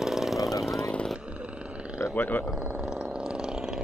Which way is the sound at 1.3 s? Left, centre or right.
Right.